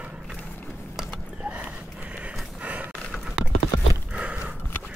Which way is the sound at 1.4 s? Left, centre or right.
Right.